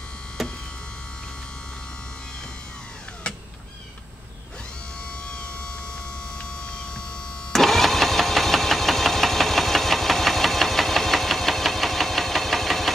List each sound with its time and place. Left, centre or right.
0.4 s hum: centre
3.3 s cat: centre
5.2 s hum: centre
7.5 s vehicle: centre